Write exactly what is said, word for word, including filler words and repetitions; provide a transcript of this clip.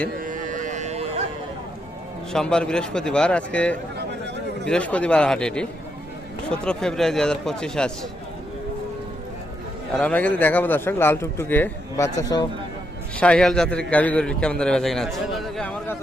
সোমবার, বৃহস্পতিবার, আজকে বৃহস্পতিবার হাট এটি, সতেরো ফেব্রুয়ারি দুই হাজার পঁচিশ আজ। আর আমরা কিন্তু দেখাবো দর্শক লাল টুকটুকে বাচ্চা সহ শাহিওয়াল জাতের গাভী গরুর কেমন দরে বেচা কিনা আছে।